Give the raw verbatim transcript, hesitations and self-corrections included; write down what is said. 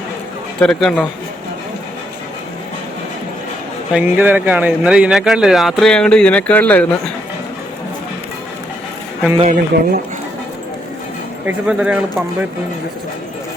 തിരക്കുണ്ടോ? ഭയങ്കര തിരക്കാണ്. ഇന്നലെ ഇതിനേക്കാളിൽ രാത്രി ആയതുകൊണ്ട് ഇതിനേക്കാളിലായിരുന്നു. എന്തായാലും കൊള്ളാം. ഇപ്പം എന്തായാലും ഞങ്ങൾ പമ്പയിൽ പോയി ജസ്റ്റ്.